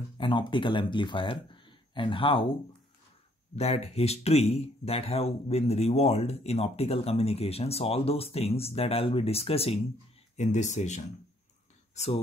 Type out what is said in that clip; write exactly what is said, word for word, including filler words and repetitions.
An optical amplifier and how that history that have been revolved in optical communications, all those things that I'll be discussing in this session. So.